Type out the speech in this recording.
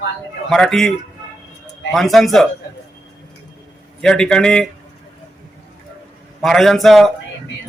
मराठी माणसांचं या ठिकाणी महाराजांचा.